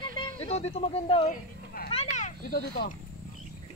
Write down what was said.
Dito, dito maganda oh. Dito, dito.